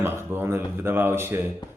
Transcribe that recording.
Bo one wydawały się